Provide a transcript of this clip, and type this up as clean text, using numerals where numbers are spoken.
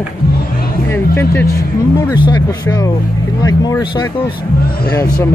And vintage motorcycle show. If you like motorcycles, they have some.